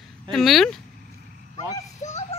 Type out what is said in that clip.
The moon? Watch.